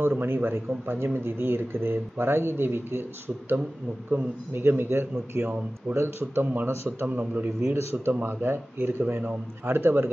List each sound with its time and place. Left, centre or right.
0.2 s speech: right
6.4 s a man's voice: right
7.6 s speech: right
8.2 s speech: right